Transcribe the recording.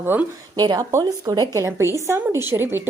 நேரா போலீஸ் கூட கிளம்பி சாமுண்டீஸ்வரி வீட்டு.